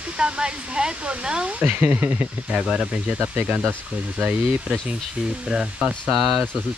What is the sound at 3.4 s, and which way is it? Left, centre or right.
Speech, right.